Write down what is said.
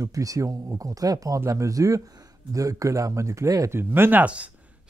Nous puissions au contraire prendre la mesure que l'arme nucléaire est une menace.